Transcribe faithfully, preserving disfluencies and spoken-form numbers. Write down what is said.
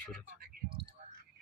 सूरत।